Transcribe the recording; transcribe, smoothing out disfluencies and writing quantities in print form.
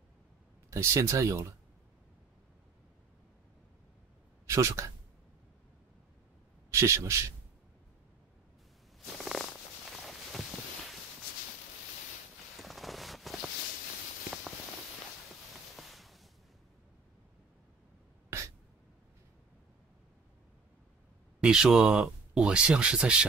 但现在有了。说说看，是什么事？你说我像是在什？